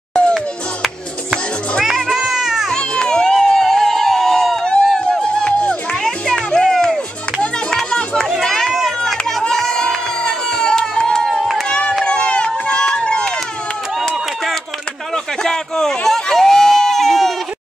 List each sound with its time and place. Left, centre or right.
2.0 s cat: centre
2.7 s crowd: centre
5.2 s music: left
6.0 s music: centre
7.9 s a sound: centre
8.3 s run: centre
9.5 s crowd: centre
11.9 s run: centre
14.0 s a sound: centre